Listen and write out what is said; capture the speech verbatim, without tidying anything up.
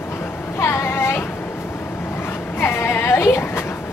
Hey. Hey.